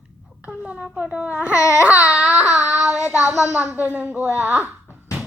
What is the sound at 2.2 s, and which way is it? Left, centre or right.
Speech, centre.